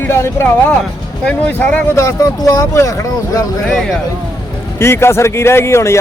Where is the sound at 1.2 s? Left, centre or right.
Left.